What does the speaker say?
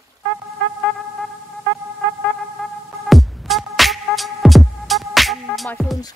And my phone's